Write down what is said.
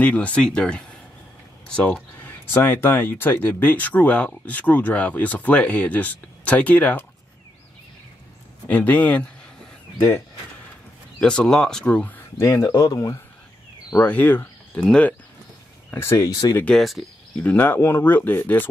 Needle and seat dirty. So same thing, you take the big screw out, the screwdriver, it's a flathead, just take it out. And then that's a lock screw. Then the other one right here, the nut, like I said, you see the gasket. You do not want to rip that. That's